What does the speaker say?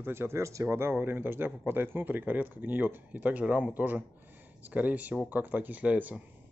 Вот эти отверстия, вода во время дождя попадает внутрь, и каретка гниет. И также рама тоже, скорее всего, как-то окисляется.